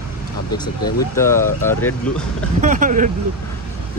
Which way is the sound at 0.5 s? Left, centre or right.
Centre.